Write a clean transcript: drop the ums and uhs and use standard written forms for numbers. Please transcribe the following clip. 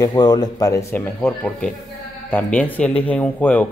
Qué juego les parece mejor, porque también si eligen un juego.